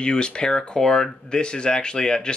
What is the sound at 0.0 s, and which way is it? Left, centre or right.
Speech, left.